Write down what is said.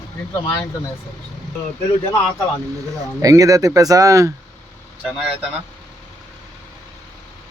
ఇంట్లో మా ఇంట్లోనే వేస్తారు. ಕೆಲವು ಜನ ಹಾಕಲ್ಲ ನಿಮ್ಮ. ಹೆಂಗಿದೆ ತಿಪ್ಪೇಸ? ಚೆನ್ನಾಗೈತಣ್ಣ.